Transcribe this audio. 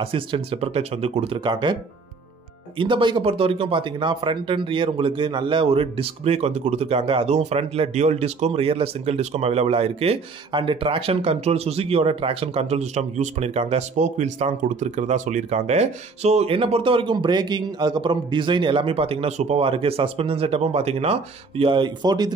Assistance slipper clutch வந்து கொடுத்துருக்காங்க. இந்த பைக்கை பொறுத்த வரைக்கும் பார்த்தீங்கன்னா front and rear உங்களுக்கு நல்ல ஒரு டிஸ்க் பிரேக் வந்து கொடுத்துருக்காங்க. அதுவும் ஃப்ரண்ட்ல டியூல் டிஸ்கும் ரியர்ல சிங்கிள் டிஸ்கும் அவைலபிளாக இருக்கு. And traction control, சுசுகியோட traction control system use பண்ணியிருக்காங்க. ஸ்போக் வீல்ஸ் தான் கொடுத்துருக்கிறதா சொல்லியிருக்காங்க. ஸோ என்னை பொறுத்த வரைக்கும் பிரேக்கிங் அதுக்கப்புறம் டிசைன் எல்லாமே பார்த்தீங்கன்னா சூப்பராக இருக்குது. சஸ்பென்ஷன் செட்டப்பும் பார்த்தீங்கன்னா 43.